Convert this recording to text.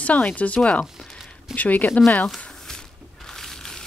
Sides as well. Make sure you get the mouth.